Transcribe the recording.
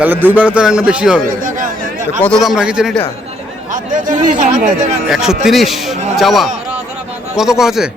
তাহলে দুইবারে তো একটা বেশি হবে। তো কত দাম রাখিছেন এটা? 130 চাওয়া। কত আছে?